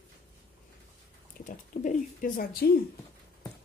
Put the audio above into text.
Aqui tá tudo bem pesadinho.